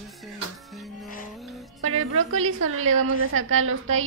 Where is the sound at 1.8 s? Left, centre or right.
Right.